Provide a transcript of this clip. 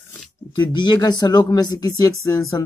तो दिए गए श्लोक में से किसी एक।